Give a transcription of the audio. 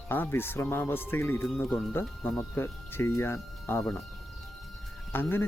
ആ വിശ്രമാവസ്ഥയിൽ ഇരുന്നു കൊണ്ട് നമുക്ക് ചെയ്യാൻ ആവണം. അങ്ങനെ.